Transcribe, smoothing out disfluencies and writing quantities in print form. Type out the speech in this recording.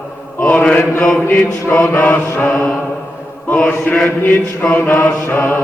Orędowniczko nasza, pośredniczko nasza.